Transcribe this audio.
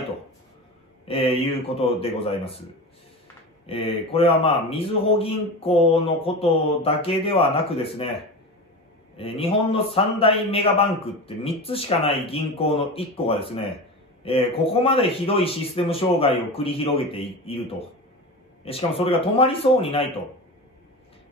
ということでございます。これはまあ、みずほ銀行のことだけではなくですね、日本の三大メガバンクって3つしかない銀行の1個がですね、ここまでひどいシステム障害を繰り広げていると。しかもそれが止まりそうにないと。